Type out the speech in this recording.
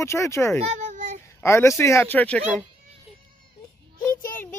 Trey Trey? All right, let's see how Trey Trey come. He said.